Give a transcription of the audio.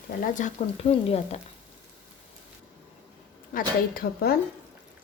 त्याला झाकून ठेवून देऊ आता. आता इथं पण.